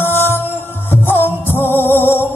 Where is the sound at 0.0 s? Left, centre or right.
Left.